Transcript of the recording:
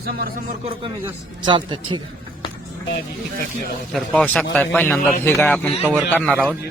समोर समोर करू कमी जास्त. चालतं, ठीक आहे. तर पाहू शकताय, पहिल्यांदाच हे गाय आपण कव्हर करणार आहोत.